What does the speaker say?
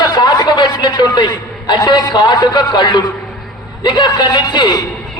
కాటుక పెట్టినట్టు ఉంటాయి, అంటే కాటుక కళ్ళు. ఇక అక్కడి నుంచి.